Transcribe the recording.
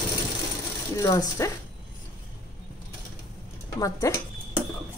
ಇಲ್ಲೂ ಅಷ್ಟೇ. ಮತ್ತೆ.